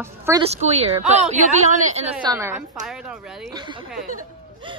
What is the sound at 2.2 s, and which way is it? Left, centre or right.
Speech, centre.